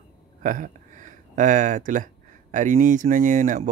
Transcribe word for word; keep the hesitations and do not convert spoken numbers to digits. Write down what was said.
Ah, itulah. Hari ni sebenarnya nak.